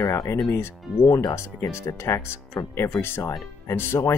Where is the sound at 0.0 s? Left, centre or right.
Left.